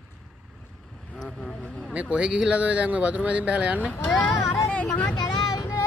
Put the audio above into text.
මේ කොහෙ ගිහිල්ලාද ඔය දැන් ඔය වතුර මැදින් බහලා යන්නේ? ඔය අර මහා කැලෑවේ.